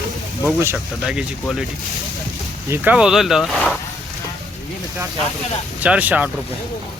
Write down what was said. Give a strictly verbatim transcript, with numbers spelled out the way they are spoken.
बघू शकता डागीची क्वालिटी. हे काय भाव जाईल दादा? चारशे आठ रुपये.